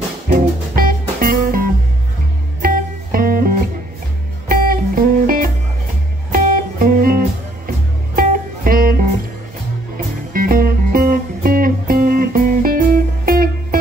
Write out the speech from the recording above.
(no speech)